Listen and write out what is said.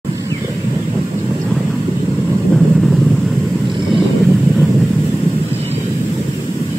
(no speech)